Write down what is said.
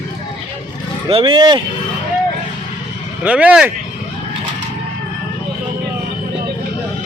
Ravi, Ravi.